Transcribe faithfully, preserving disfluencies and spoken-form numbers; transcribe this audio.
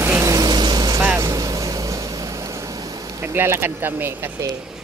Ating bag. Naglalakad kami kasi.